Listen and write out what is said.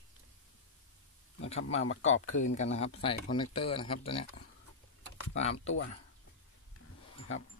นะครับมาประกอบคืนกันนะครับ ใส่ connector นะครับตัวเนี้ย3ตัว นะครับ